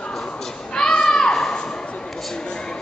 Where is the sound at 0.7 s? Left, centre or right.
Centre.